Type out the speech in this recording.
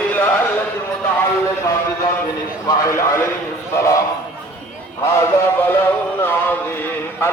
التي متعلقة بذنب إسماعيل عليه السلام. هذا بلاء عظيم.